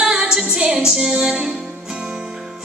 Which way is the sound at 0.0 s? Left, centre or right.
Centre.